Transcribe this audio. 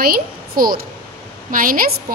0.4 minus.